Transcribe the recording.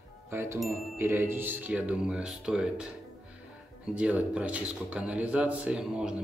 Поэтому периодически, я думаю, стоит делать прочистку канализации. Можно